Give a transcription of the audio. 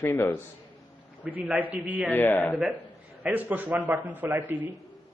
Between those? Between live TV and the web? I just push one button for live TV.